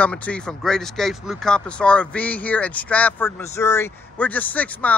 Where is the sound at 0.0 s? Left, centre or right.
Centre.